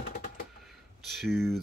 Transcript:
to